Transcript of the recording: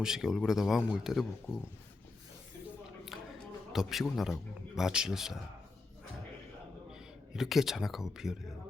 오시게 얼굴에다 화학무기를 때려붓고 더 피곤하라고 마취를 쏴요. 이렇게 잔악하고 비열해요.